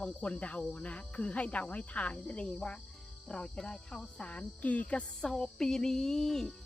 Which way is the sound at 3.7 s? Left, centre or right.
Left.